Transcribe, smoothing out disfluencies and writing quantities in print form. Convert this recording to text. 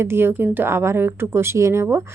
দিয়েও কিন্তু আবারও একটু কষিয়ে নেব।